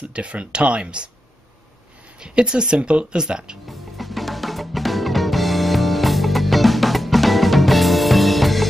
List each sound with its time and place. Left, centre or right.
0.1 s speech: right
2.1 s speech: right
3.6 s music: centre